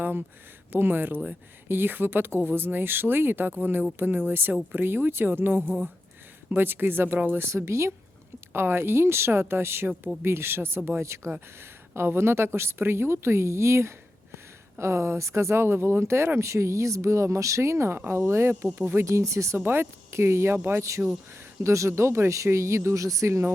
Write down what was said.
Там померли. Їх випадково знайшли, і так вони опинилися у приюті. Одного батьки забрали собі, а інша, та що побільша собачка, вона також з приюту, її сказали волонтерам, що її збила машина, але по поведінці собаки я бачу дуже добре, що її дуже сильно.